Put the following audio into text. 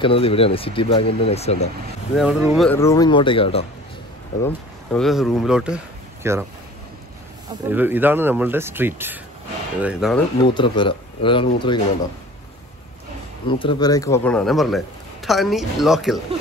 നിൽക്കുന്നത് ഇവിടെയാണ്, സിറ്റി ബാങ്കിന്റെ നെക്സ്റ്റ് ഉണ്ടോ. ഇത് നമ്മുടെ റൂം ഇങ്ങോട്ടേക്കാണ് കേട്ടോ. അപ്പം നമുക്ക് റൂമിലോട്ട് കയറാം. ഇതാണ് നമ്മളുടെ സ്ട്രീറ്റ്. ഇതാണ് മൂത്രപ്പുര. ഒരാൾ മൂത്രം ഒഴിക്കുന്നുണ്ടോ? മൂത്രപ്പുരയൊക്കെ ഓപ്പൺ ആണ്. ഞാൻ പറഞ്ഞേ തനി ലോക്കൽ.